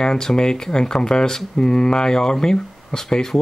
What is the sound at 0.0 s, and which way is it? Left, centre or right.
Speech, centre.